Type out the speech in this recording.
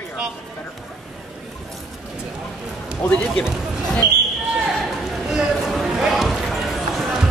Oh, they did give it.